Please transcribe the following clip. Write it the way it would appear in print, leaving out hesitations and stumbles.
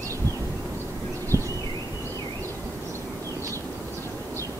(no speech)